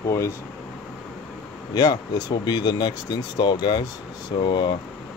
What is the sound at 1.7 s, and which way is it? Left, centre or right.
Speech, left.